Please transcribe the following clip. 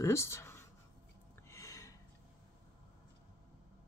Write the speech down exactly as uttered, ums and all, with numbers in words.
Ist.